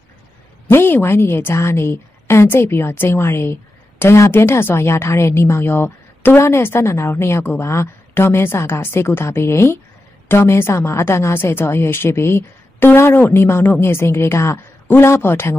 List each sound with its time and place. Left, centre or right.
0.7 s speech: left